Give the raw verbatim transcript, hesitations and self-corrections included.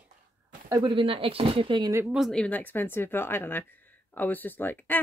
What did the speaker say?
It would have been that extra shipping, and it wasn't even that expensive, but I don't know. I was just like, eh.